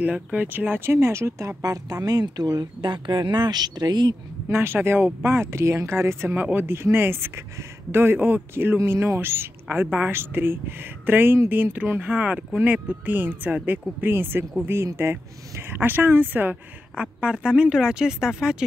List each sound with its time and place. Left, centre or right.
0.0 s speech: right
4.5 s speech: right
6.3 s speech: right
6.7 s speech: right
8.7 s speech: right
9.8 s speech: right
10.1 s speech: right
16.9 s speech: centre